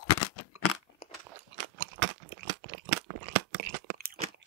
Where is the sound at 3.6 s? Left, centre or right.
Right.